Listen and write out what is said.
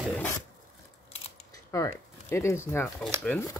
Alright, it is now open.